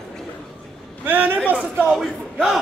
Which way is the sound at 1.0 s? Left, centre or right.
Right.